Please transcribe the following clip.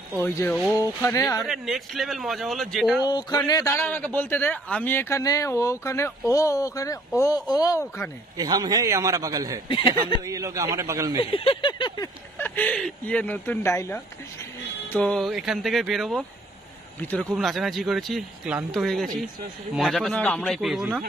ওই যে ও ওখানে, আর নেক্সট লেভেল মজা হলো যেটা ও ওখানে, দাঁড়া আমাকে বলতে দে, আমি এখানে, ও ওখানে, ও ওখানে, ও ও ওখানে। ये हम है, ये हमारा बगल है, हम लोग, ये लोग हमारे बगल में है। ইয়ে নতুন ডায়লগ। তো এখান থেকে বেরোবো। ভিতরে খুব নাচানাচি করেছি, ক্লান্ত হয়ে গেছি, মজাটা শুধু আমরাই পেয়েছি। না।